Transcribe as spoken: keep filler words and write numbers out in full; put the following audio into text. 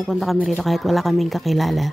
Pupunta kami rito kahit wala kaming kakilala.